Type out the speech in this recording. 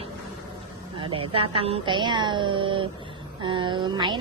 Để gia tăng cái máy.